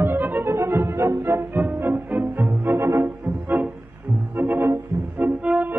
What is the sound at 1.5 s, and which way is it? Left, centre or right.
Music, right.